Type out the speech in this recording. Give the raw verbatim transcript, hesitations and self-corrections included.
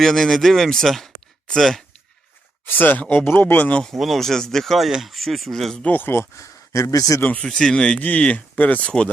Бур'яни не дивимося, це все оброблено, воно вже здихає, щось вже здохло гербіцидом суцільної дії перед сходами.